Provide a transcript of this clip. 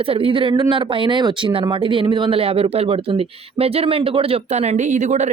ఇది 2.5 పైనే వచ్చింది అనమాట. ఇది 850 రూపాయలు పడుతుంది. మెజర్మెంట్ కూడా చెప్తానండి. ఇది కూడా.